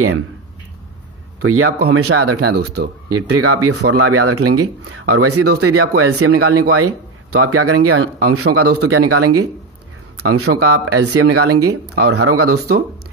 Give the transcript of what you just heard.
तो ये आपको हमेशा याद रखना है दोस्तों, ये ट्रिक आप ये फॉर्मूला आप याद रख लेंगे। और वैसे ही दोस्तों यदि आपको एलसीएम निकालने को आए तो आप क्या करेंगे, अंशों का दोस्तों क्या निकालेंगे, अंशों का आप एलसीएम निकालेंगे और हरों का दोस्तों।